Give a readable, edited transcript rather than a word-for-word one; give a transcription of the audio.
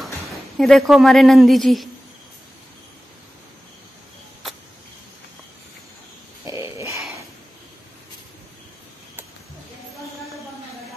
ये देखो हमारे नंदी जी।